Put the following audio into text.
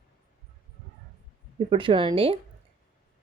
ఇప్పుడు చూడండి.